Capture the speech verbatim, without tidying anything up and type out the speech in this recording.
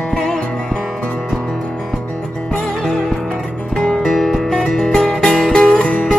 (no speech)